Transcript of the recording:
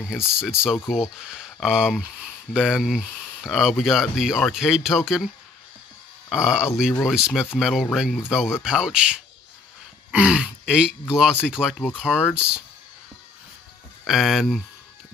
It's so cool. Then we got the arcade token, a Leroy Smith metal ring with velvet pouch, 8 glossy collectible cards, and